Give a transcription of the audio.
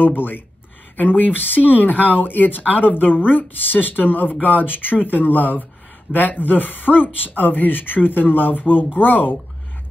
Globally. And we've seen how it's out of the root system of God's truth and love that the fruits of his truth and love will grow.